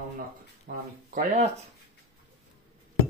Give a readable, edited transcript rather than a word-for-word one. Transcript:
Magamnak valami kaját.